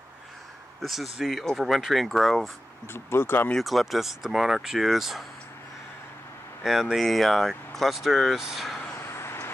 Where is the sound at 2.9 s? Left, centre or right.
Left.